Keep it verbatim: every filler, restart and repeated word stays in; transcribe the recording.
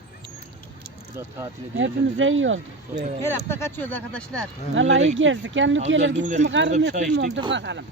Bu da tatile Hepimize iyi oldu. Her hafta kaçıyoruz arkadaşlar. Vallahi iyi gezdik. Yani ülkeler gitti mi karım yok mu oldu bakalım.